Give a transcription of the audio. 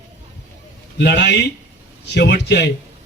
लढाई शेवटची आहे.